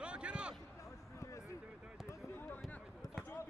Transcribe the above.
Bravo Kenan.